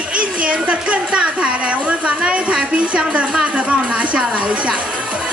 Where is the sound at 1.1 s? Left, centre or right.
Right.